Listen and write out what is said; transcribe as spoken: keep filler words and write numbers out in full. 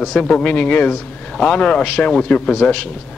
The simple meaning is, honor Hashem with your possessions.